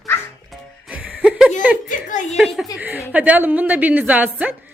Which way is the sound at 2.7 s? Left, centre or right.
Right.